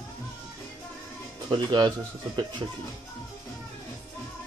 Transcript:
Told you guys this is a bit tricky.